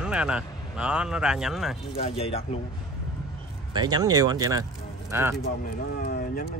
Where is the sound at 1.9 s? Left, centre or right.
Left.